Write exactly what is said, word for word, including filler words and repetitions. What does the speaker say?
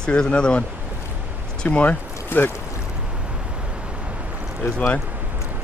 See, there's another one. Two more. Look. There's one.